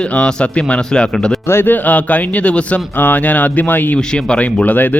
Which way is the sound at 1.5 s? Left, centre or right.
Left.